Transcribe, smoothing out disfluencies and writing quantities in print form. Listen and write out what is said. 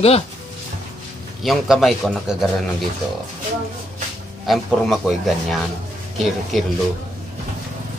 Ga. Yung kamay ko nakaganon dito. Ang porma ko ay ganyan. Kirlo.